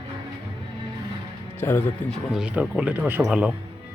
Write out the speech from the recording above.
4350। এটা কোয়ালিটি অবশ্য ভালো।